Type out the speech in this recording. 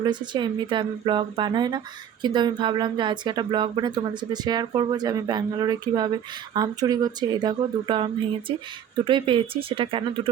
এসেছি। এমনিতে আমি ব্লগ বানাই না, কিন্তু আমি ভাবলাম যে আজকে একটা ব্লগ বানিয়ে তোমাদের সাথে শেয়ার করবো যে আমি ব্যাঙ্গালোরে কীভাবে আম চুরি করছি। এই দেখো দুটো আম ভেঙেছি, দুটোই পেয়েছি। সেটা কেন দুটো?